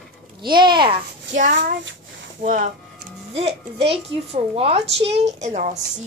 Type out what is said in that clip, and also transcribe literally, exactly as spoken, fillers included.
Yeah, guys. Well, th- thank you for watching, and I'll see